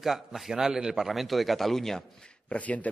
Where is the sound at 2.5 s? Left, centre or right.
Left.